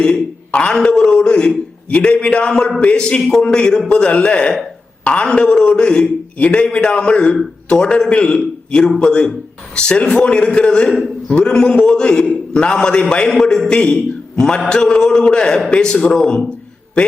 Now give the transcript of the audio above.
ஆண்டவரோடு இடைவிடாமல் பேசிக்கொண்டு இருப்பது அல்ல, ஆண்டவரோடு இடைவிடாமல் தொடர்பில் இருப்பது. செல்போன் இருக்கிறது, விரும்பும் போது நாம் அதை பயன்படுத்தி மற்றவர்களோடு கூட பேசுகிறோம்.